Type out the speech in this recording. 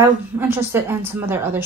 I'm interested in some of their other